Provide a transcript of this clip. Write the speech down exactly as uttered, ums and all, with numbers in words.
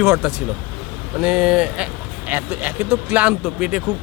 ভর্তা ছিল। মানে এ- এত একে তো ক্লান্ত, পেটে খুব।